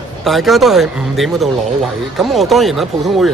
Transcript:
大家都係5點嗰度攞位。咁我當然啦，普通會員。